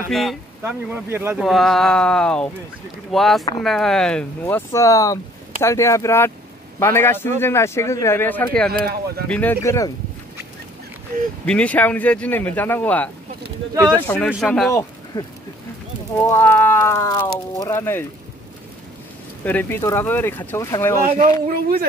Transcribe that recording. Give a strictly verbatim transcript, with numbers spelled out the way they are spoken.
वाव वासमेन वासम सालथाया बिराद बानायगासिनो जोंना सेक होग्राया बे सालथायानो बेनो गोरों। बिनि सायावनो जे दिनै मोनजानांगौआ बेदर सावनाय बिबाना। वाव अरा नै ओरै बेदराबो ओरै खाथियावबो थांलायबावोसो।